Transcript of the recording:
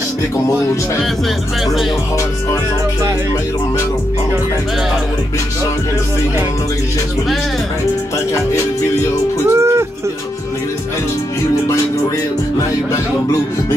Stick 'em old traffic. Bring your hardest artist, I don't care, he made them metal. I'm a crack out with a big shark in the sea, he don't know they just released the crack. Think I edit video, put two clips together. Nigga, this Asian, he was banging red, now he banging blue.